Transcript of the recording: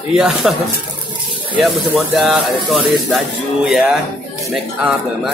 Iya. Ya, mesti modal, aksesoris, baju ya, make up, segala.